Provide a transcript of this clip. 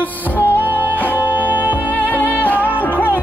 Say I'm crazy.